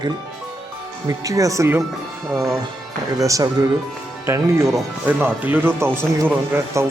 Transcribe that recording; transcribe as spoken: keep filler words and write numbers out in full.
മിക്ക കാസിലും ഏകദേശം അവരൊരു ടെൻ യൂറോ, അതായത് നാട്ടിലൊരു തൗസൻഡ് യൂറോന്റെ.